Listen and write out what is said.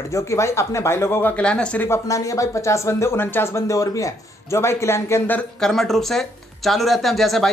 जो कि भाई अपने भाई लोगों का क्लैन है, सिर्फ अपना नहीं है भाई, 50 बंदे 49 बंदे और भी हैं जो भाई क्लैन के अंदर कर्मठ रूप से चालू रहते हैं। जैसे भाई।